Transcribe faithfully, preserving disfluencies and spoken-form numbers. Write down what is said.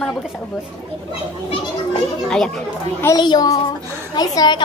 Mga bugas sa ubos. Ayan. Hi, Leo. Hi, sir.